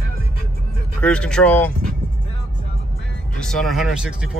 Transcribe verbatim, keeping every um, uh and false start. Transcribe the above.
Cruise control, just under one hundred sixty-four.